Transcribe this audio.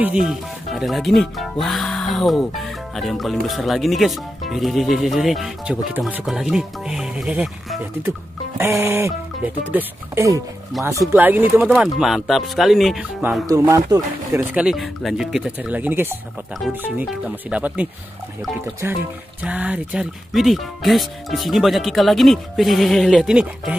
Widih, ada lagi nih. Wow, ada yang paling besar lagi nih guys. Widih, coba kita masukkan lagi nih. Lihat itu. Lihat itu guys. Masuk lagi nih teman-teman. Mantap sekali nih. Mantul, mantul. Keren sekali. Lanjut kita cari lagi nih guys. Siapa tahu di sini kita masih dapat nih. Ayo kita cari, cari, cari. Widih, guys, di sini banyak ikan lagi nih. Widih, lihat ini.